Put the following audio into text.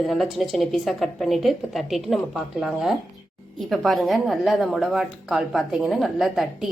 நல்லா சின்ன சின்ன பீஸாக கட் பண்ணிவிட்டு இப்போ தட்டிட்டு நம்ம பார்க்கலாங்க. இப்போ பாருங்கள், நல்லா அந்த முடவாட்டுக்கால் பார்த்தீங்கன்னா நல்லா தட்டி